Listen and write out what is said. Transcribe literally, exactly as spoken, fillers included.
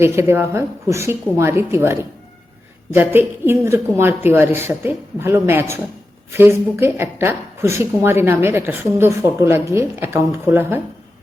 রেখে দেওয়া হয় খুশি কুমারী তিওয়ারি, যাতে ইন্দ্র কুমার তিওয়ারির সাথে ভালো ম্যাচ হয়। ফেসবুকে একটা খুশি কুমারী নামের একটা সুন্দর ফটো লাগিয়ে অ্যাকাউন্ট খোলা হয়।